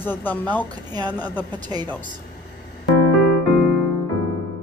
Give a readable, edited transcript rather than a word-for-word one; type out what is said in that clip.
The milk and the potatoes.